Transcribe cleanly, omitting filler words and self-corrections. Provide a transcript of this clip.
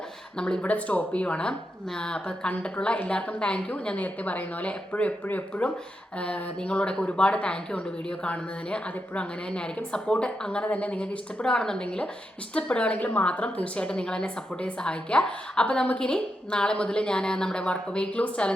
നമ്മളിവിടെ സ്റ്റോപ്പ് ചെയ്യുവാണ്. അപ്പോൾ കണ്ടിട്ടുള്ള എല്ലാവർക്കും thank you. ഞാൻ നേരത്തെ പറയുന്ന പോലെ എപ്പോഴും എപ്പോഴും എപ്പോഴും നിങ്ങളോടൊക്കെ ഒരുപാട് thank you ഉണ്ട് വീഡിയോ കാണുന്നതിന്. അതെപ്പോഴും അങ്ങനെ തന്നെ ആയിരിക്കും. സപ്പോർട്ട് അങ്ങനെ തന്നെ നിങ്ങൾക്ക് ഇഷ്ടപ്പെടുകയാണെങ്കിൽ മാത്രം തീർച്ചയായിട്ടും നിങ്ങളെന്നെ സപ്പോർട്ട് ചെയ്ത് സഹായിക്കുക. അപ്പോൾ നമുക്കിനി നാളെ മുതൽ ഞാൻ നമ്മുടെ weight loss challenge.